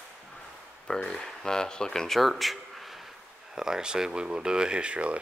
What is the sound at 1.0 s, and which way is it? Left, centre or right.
Speech, centre.